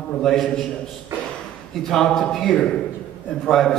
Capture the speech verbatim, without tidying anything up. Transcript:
relationships. He talked to Peter in private.